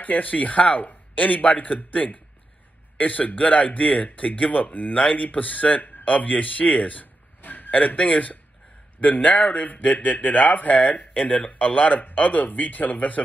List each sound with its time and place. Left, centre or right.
0.0 s speech: left
6.7 s a sound: left
7.7 s speech: left
11.5 s speech: left